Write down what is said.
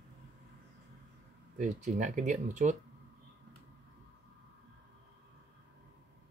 Thì chỉnh lại cái điện một chút.